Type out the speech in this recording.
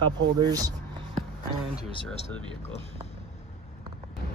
Cup holders, and here's the rest of the vehicle.